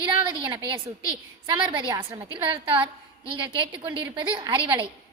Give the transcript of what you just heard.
லீலாவதி என பெயர் சூட்டி சமர்பதி ஆசிரமத்தில் வளர்த்தார். நீங்கள் கேட்டுக்கொண்டிருப்பது அறிவலை.